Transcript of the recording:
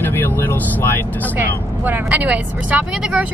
Gonna be a little slide to snow. Okay, whatever. Anyways, we're stopping at the grocery